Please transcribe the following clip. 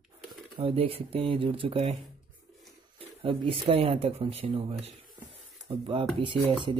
और देख सकते हैं ये जुड़ चुका है। अब इसका यहाँ तक फंक्शन होगा। अब आप इसे ऐसे।